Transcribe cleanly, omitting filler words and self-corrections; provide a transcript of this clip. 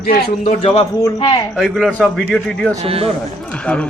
যে সুন্দর জবা ফুল, ওইগুলোর সব ভিডিও টিডিও সুন্দর হয়, দারুণ।